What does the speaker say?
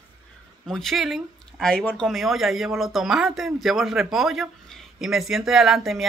Muy chilling. Ahí volco mi olla, ahí llevo los tomates, llevo el repollo y me siento ahí adelante. Mi